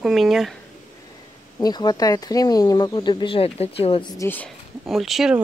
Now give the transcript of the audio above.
У меня не хватает времени, не могу добежать, доделать здесь мульчирование.